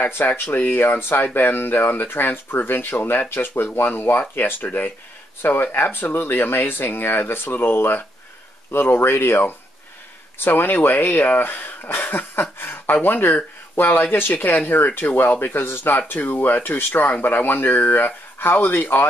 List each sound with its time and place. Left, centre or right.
0.0 s speech: left